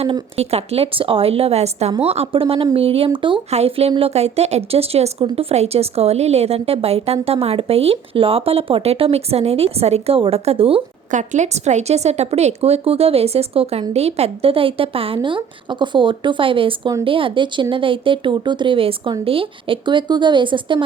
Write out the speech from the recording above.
మనం ఈ కట్లెట్స్ ఆయిల్లో వేస్తామో అప్పుడు మనం medium to high ఫ్లేమ్లోకి అయితే అడ్జస్ట్ చేసుకుంటూ ఫ్రై చేసుకోవాలి. లేదంటే బయట అంతా మాడిపోయి లోపల పొటాటో మిక్స్ అనేది సరిగ్గా ఉడకదు. కట్లెట్స్ ఫ్రై చేసేటప్పుడు ఎక్కువ ఎక్కువగా వేసేసుకోకండి. పెద్దదైతే ప్యాన్ ఒక 4 to 5 వేసుకోండి, అదే చిన్నదైతే 2 to 3 వేసుకోండి. ఎక్కువ ఎక్కువగా వేసేస్తే